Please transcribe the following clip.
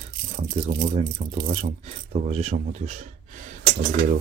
Fanty złomowe mi tam towarzyszą od wielu.